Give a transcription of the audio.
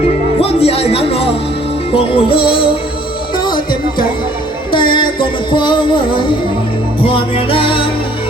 ความที่ไอ้ข้างนอกก็หูเยอะ เต็มใจ แต่ก็มันความไว้ ขอแม่นาง